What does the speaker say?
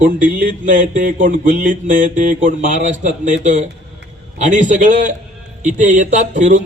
कोण दिल्लीत नाही येते, कोण गुल्लीत नाही येते, कोण महाराष्ट्रात नाही येतोय आणि सगळं इथे येतात फिरून.